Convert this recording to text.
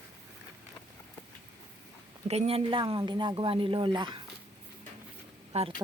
Ganyan lang ang ginagawa ni Lola para.